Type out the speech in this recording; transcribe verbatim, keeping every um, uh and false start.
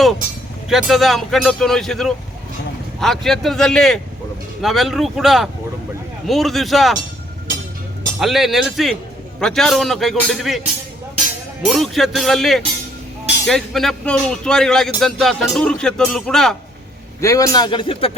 ಕ್ಷೇತ್ರದ ಮುಖಂಡತ್ವವನ್ನು ವಹಿಸಿದರು. ಆ ಕ್ಷೇತ್ರದಲ್ಲಿ ನಾವೆಲ್ಲರೂ ಕೂಡ ಮೂರು ದಿವಸ ಅಲ್ಲೇ ನೆಲೆಸಿ ಪ್ರಚಾರವನ್ನು ಕೈಗೊಂಡಿದ್ವಿ. ಮೂರು ಕ್ಷೇತ್ರಗಳಲ್ಲಿ ಕೆ ಎಚ್ ಮುನಿಯಪ್ಪನವರು ಉಸ್ತುವಾರಿಗಳಾಗಿದ್ದಂಥ ಸಂಡೂರು ಕ್ಷೇತ್ರದಲ್ಲೂ ಕೂಡ ಜಯವನ್ನು ಗಳಿಸಿರ್ತಕ್ಕ.